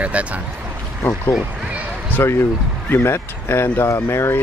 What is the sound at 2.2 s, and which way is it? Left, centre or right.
Speech, left.